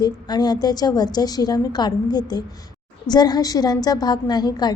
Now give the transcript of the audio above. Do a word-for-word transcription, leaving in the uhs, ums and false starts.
आणि आता याच्या वरच्या शिरा मी काढून घेते. जर हा शिरांचा भाग नाही काढला.